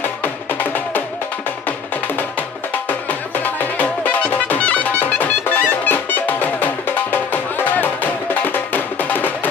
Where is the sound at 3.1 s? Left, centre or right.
Left.